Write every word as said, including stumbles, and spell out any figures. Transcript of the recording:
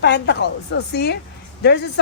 Pentacles. So see, there's a